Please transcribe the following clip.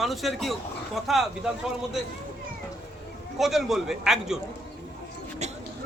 মানুষের কি কথা বিধানসভার মধ্যে কজন বলবে? একজন।